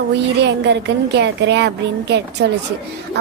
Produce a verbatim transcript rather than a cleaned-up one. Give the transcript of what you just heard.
உயிர் எங்கே இருக்குன்னு கேட்குறேன் அப்படின்னு கே சொல்லுச்சு.